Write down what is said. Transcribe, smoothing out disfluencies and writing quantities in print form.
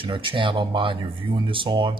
Or channel of mine you're viewing this on.